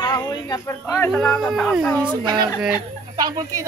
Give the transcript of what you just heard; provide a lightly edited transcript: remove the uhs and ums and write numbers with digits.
Kahoy nga, pero salamat. Bakit?